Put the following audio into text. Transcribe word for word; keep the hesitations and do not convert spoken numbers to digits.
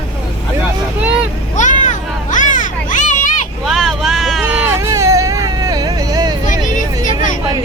वा वा. फनी दिसते पण.